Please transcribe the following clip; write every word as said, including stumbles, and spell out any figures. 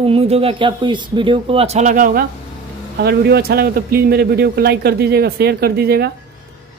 उम्मीद होगा कि आपको इस वीडियो को अच्छा लगा होगा। अगर वीडियो अच्छा लगा तो प्लीज़ मेरे वीडियो को लाइक कर दीजिएगा, शेयर कर दीजिएगा।